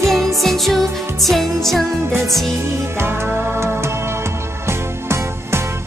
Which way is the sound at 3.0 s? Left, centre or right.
Right.